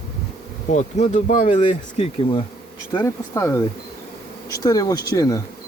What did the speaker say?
От, ми додали, скільки ми? 4 поставили? 4 вощини.